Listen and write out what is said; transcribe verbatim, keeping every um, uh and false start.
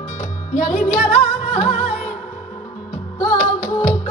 Me aliviarán todo.